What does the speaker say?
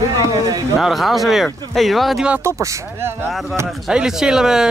Nou, daar gaan ze weer. Hey, die waren toppers. Ja, dat waren hele chille.